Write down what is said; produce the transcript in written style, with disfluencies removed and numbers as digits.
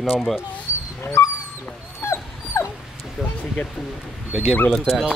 But Yes, because she get too they get real attached.